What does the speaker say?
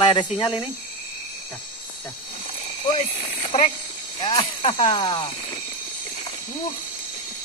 Ada sinyal ini. Dah, dah. Woi, trek.